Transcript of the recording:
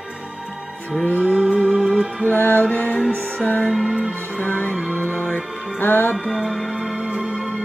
Through cloud and sunshine, Lord, abide.